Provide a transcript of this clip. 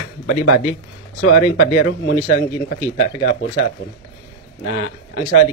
Badi-badi. So, aring pader, mo ni siyang ginpakita kagapon sa aton. Na ang sa